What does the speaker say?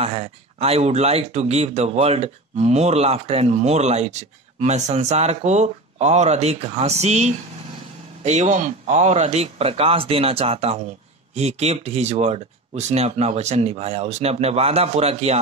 है। I would like to give the world more laughter and more light. मैं संसार को और अधिक हंसी एवं और अधिक प्रकाश देना चाहता हूँ। He kept his word. उसने अपना वचन निभाया, उसने अपने वादा पूरा किया।